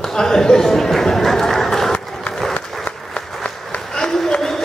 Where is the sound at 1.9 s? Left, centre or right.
Centre.